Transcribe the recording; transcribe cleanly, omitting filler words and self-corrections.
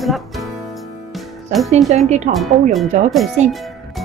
粒。首先將啲糖煲溶咗佢先。